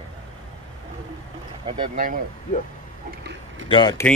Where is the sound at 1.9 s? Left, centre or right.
Right.